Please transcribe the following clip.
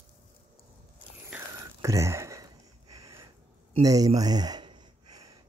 그래, 내 이마에.